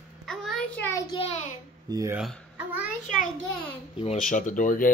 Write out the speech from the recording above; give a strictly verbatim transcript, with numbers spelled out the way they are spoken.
I want to try again. Yeah. I want to try again. You want to shut the door, Gabe?